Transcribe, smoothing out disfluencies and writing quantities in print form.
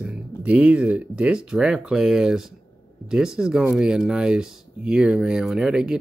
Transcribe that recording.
This draft class, this is going to be a nice year, man. Whenever they get